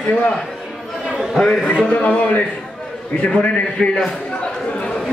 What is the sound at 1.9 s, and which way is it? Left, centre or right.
A man's voice, left.